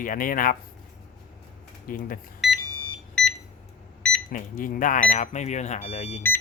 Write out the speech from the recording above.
อันนี้นะครับ ยิง นี่ยิงได้นะครับ ไม่มีปัญหาเลยยิง